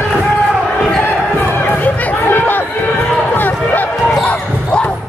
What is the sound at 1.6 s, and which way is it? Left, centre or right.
Chatter, left.